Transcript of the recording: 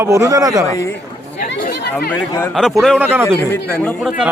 बोलू दे ना जरा. आंबेडकर अरे, पुढे येऊ नका ना तुम्ही. निमित्ताने.